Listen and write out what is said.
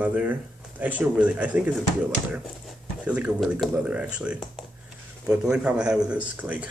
Leather. Actually, really, I think it's real leather. Feels like a really good leather, actually. But the only problem I have with this, like,